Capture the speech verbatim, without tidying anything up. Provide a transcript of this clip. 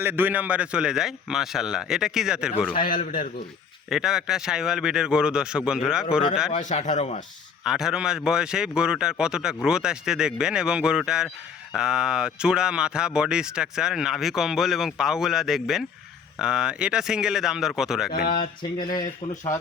তাহলে দুই নম্বরে চলে যায়। মাশাল্লাহ, এটা কি জাতের গরু? সাহিওয়াল বিটের গরু। এটাও একটা সাহিওয়াল বিটের গরু। দর্শক বন্ধুরা, গরুটার বয়স আঠারো মাস। আঠারো মাস বয়সে গরুটার কতটা গ্রোথ আসতে দেখবেন এবং গরুটার আহ, চূড়া, মাথা, বডি স্ট্রাকচার, নাভি কম্বল এবং পাগুলা দেখবেন। আহ, এটা সিঙ্গেলে দাম দর কত রাখবেন? সিঙ্গেলে কোনো।